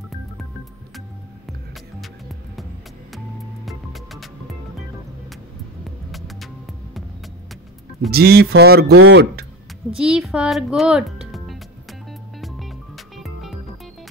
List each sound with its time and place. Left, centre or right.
2.0 s music: centre
3.6 s music: centre
6.1 s music: centre
8.1 s a sound: right
9.0 s speech: right
9.9 s speech: centre
12.4 s music: centre